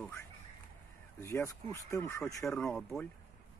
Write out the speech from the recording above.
В зв'язку з тым, што Чорнобыль